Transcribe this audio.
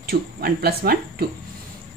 2. 1 plus 1 2.